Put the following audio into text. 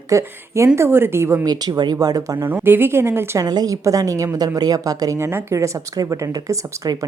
எந்த ஒரு தீபம் ஏற்றி வழிபாடு பண்ணணும்? தெய்வீக எண்ணங்கள் சேனலை இப்போதான் நீங்கள் முதல் முறையாக பார்க்குறீங்கன்னா கீழே சப்ஸ்கிரைப் பட்டன் இருக்கு, சப்ஸ்கிரைப்.